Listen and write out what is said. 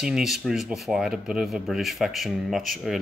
Seen these sprues before. I had a bit of a British faction much earlier.